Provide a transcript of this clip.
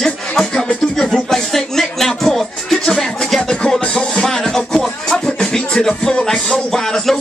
I'm coming through your roof like St. Nick. Now pause. Get your ass together, call a ghost rider. Of course, I put the beat to the floor like low riders. No.